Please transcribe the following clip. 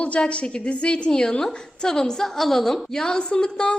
Olacak şekilde zeytinyağını tavamıza alalım. Yağ ısındıktan